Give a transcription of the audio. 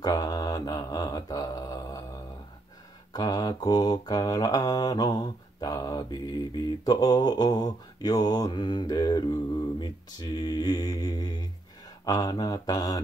彼方、過去からの旅人を呼んでる道。あなた。